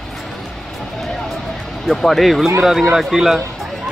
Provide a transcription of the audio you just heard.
எப்பா டேய் விழுந்துடாதீங்கடா கீழே.